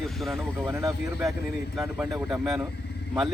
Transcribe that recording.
చెప్తున్నాను. ఒక 1.5 year back నేను ఇట్లాంటి బండి ఒకటి అమ్మాను. మళ్ళీ.